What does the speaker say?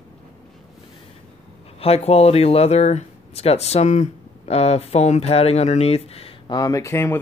High quality leather. It's got some foam padding underneath. It came with